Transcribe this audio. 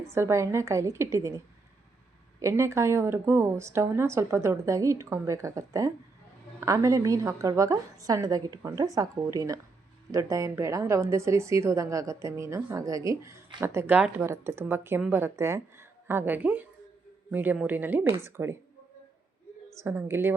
ಸ್ವಲ್ಪ ಎಣ್ಣೆ ಕಾಯ್ಲಿಕ್ಕೆ ಇಟ್ಟಿದ್ದೀನಿ. ಎಣ್ಣೆ ಕಾಯೋವರೆಗೂ ಸ್ಟವ್ನ ಸ್ವಲ್ಪ ದೊಡ್ಡದಾಗಿ ಇಟ್ಕೊಬೇಕಾಗತ್ತೆ. ಆಮೇಲೆ ಮೀನು ಹಾಕೊಳ್ಳುವಾಗ ಸಣ್ಣದಾಗಿ ಇಟ್ಕೊಂಡ್ರೆ ಸಾಕು, ಉರಿನ ದೊಡ್ಡ ಏನು ಬೇಡ. ಅಂದರೆ ಒಂದೇ ಸರಿ ಸೀದೋದಂಗೆ ಆಗುತ್ತೆ ಮೀನು, ಹಾಗಾಗಿ ಮತ್ತು ಘಾಟ್ ಬರುತ್ತೆ, ತುಂಬ ಕೆಮ್ಮು ಬರುತ್ತೆ. ಹಾಗಾಗಿ ಮೀಡಿಯಮ್ ಉರಿನಲ್ಲಿ ಬೇಯಿಸ್ಕೊಳ್ಳಿ. ಸೊ ನಂಗೆ ಇಲ್ಲಿ.